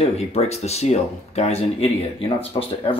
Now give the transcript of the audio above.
He breaks the seal. Guy's an idiot. You're not supposed to ever